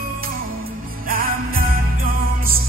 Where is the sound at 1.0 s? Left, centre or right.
Right.